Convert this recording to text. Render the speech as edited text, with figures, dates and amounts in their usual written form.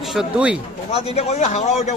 102।